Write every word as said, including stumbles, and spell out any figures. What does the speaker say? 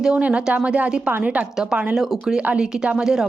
देऊन आहे ना त्यामध्ये आधी पाणी टाकतं. पाण्याला उकळी आली की त्यामध्ये रवा.